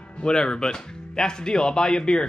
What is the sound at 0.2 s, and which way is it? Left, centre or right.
Speech, centre.